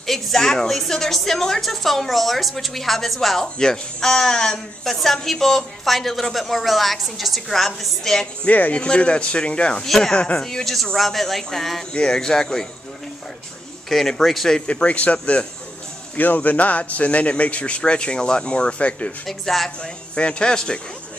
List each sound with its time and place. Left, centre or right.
0.0 s a woman's voice: centre
8.5 s speech: left
8.8 s a man's voice: left
9.8 s a woman's voice: centre
10.1 s a man's voice: left
10.4 s a woman's voice: centre
11.9 s speech: centre
13.8 s a woman's voice: centre
14.7 s a man's voice: left
19.2 s a woman's voice: centre
19.8 s a man's voice: left